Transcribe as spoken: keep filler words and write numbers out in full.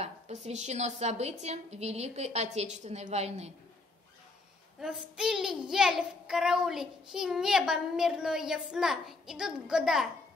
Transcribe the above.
Посвящено событиям Великой Отечественной войны. Застыли ели в карауле, и небо мирно ясно, идут года.